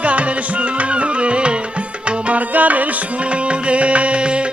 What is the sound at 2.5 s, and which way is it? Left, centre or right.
Music, right.